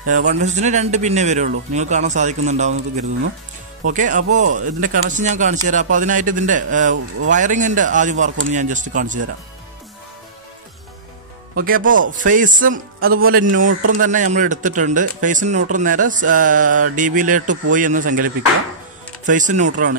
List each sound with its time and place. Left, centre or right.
0.2 s a man's voice: centre
11.5 s a man's voice: right